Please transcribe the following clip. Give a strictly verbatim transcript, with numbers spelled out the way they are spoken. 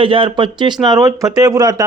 હજાર પચીસના રોજ ફતેપુરા.